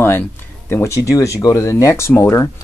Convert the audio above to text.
Then what you do is you go to the next motor.